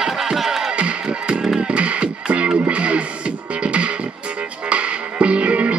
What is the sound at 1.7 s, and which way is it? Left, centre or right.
Music, right.